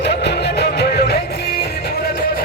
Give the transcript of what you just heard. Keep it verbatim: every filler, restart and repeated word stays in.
డప్పుల డమ్ములు.